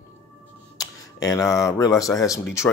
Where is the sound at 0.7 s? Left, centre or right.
Centre.